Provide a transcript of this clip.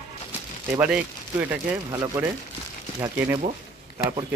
এবারে একটু এটাকে ভালো করে ঝাঁকিয়ে নেব, তারপর।